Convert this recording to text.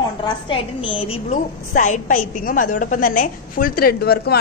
Contrast ആയിട്ട് navy blue side പൈപ്പിങ്ങും അതോടൊപ്പം തന്നെ ഫുൾ ത്രെഡ് വർക്കും.